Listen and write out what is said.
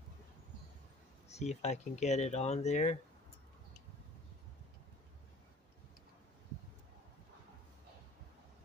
See if I can get it on there.